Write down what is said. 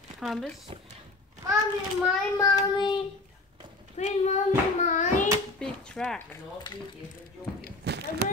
Thomas. Mommy, my mommy. Please, mommy, mommy. Big track.